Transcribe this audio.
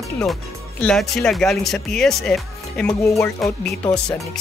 Tatlo, lahat sila galing sa TSF ay magwo-workout dito sa Knicks.